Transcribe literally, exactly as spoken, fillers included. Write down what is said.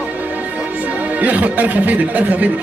يا اخو ارخف إيدك، ارخف إيدك.